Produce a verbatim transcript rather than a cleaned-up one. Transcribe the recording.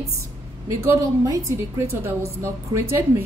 May God Almighty, the creator that was not created, may